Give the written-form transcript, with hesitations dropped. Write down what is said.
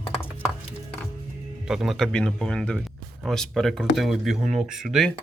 Так на кабіну повинен дивитися. Ось перекрутили бігунок сюди.